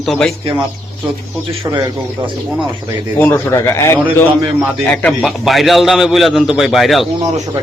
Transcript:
তো ভাই? আজকে মাত্র 2500 টাকার কবুতর আছে, 1500 টাকা দিয়ে। 1500 টাকা, একদম একটা ভাইরাল দামে বইলা দেন তো ভাই, ভাইরাল। 1500 টাকা।